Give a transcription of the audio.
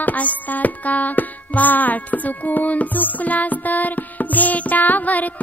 असतात का? वाट चुकून चुकलास तर गेटावर.